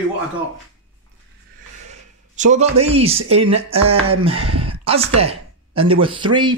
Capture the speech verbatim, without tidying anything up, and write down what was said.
What I got. So I got these in um, Asda, and they were three.